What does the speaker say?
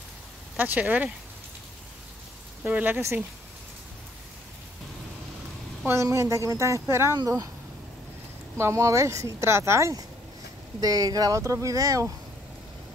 Está chévere. De verdad que sí. Bueno, mi gente, aquí me están esperando. Vamos a ver si tratar de grabar otro video.